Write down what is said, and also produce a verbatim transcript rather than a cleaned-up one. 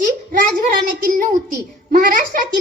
राजघराण्यातील नव्हती. महाराष्ट्रातील.